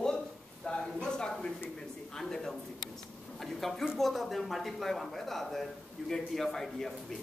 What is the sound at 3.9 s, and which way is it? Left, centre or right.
Speech, centre.